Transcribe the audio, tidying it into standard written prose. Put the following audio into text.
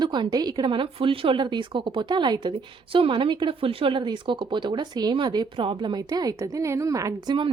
ఎందుకంటే ఇక్కడ మనం ఫుల్ షోల్డర్ తీసుకోకపోతే అలా అవుతుంది. సో మనం ఇక్కడ ఫుల్ షోల్డర్ తీసుకోకపోతే కూడా సేమ్ అదే ప్రాబ్లం అయితే అవుతుంది. నేను మ్యాక్సిమం.